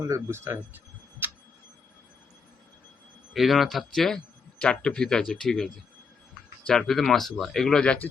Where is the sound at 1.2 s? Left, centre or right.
Right.